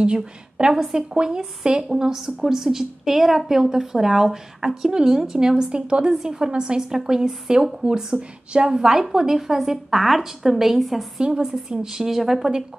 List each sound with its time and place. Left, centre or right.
0.0 s a woman's voice: right; by 11.1 s centre
11.1 s a woman's voice: right; by 12.5 s centre